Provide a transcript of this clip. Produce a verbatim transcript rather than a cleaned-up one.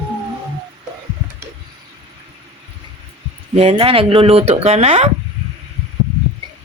Yan na, nagluluto ka na?